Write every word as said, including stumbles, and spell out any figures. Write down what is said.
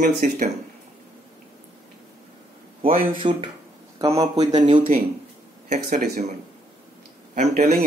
System. Why you should come up with the new thing, hexadecimal? I am telling.